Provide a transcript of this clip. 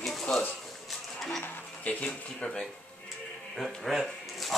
Keep it close. Okay, keep ripping. Rip, rip.